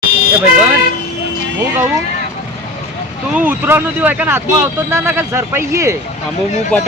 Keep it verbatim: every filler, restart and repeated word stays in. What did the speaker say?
એ ભાઈ બન, હું કહું, તું ઉતરવાનું દી હોય કે હાથમાં આવતો જ ના, ના કે ઝરપાઈ ગયે. આમ હું.